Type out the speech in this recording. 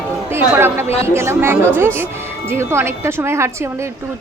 তো এরপর আমরা বেরিয়ে গেলাম ম্যাঙ্গো থেকে। যেহেতু অনেকটা সময় হাঁটছি, আমাদের একটু।